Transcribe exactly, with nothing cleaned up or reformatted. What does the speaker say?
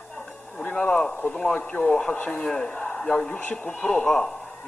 우리나라 고등학교 학생의 약 육십구 퍼센트가.